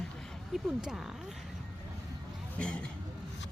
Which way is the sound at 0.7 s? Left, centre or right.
Centre.